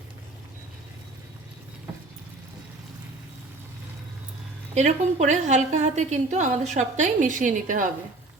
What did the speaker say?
এরকম করে হালকা হাতে কিন্তু আমাদের সবটাই মিশিয়ে নিতে হবে।